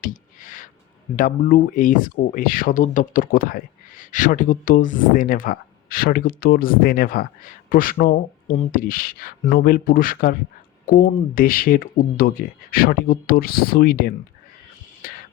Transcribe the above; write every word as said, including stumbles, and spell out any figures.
WHO এর সদর দপ্তর কোথায়? সঠিক উত্তর জেনেভা। সঠিক উত্তর জেনেভা। প্রশ্ন উনত্রিশ, নোবেল পুরস্কার কোন দেশের উদ্যোগে? সঠিক উত্তর সুইডেন।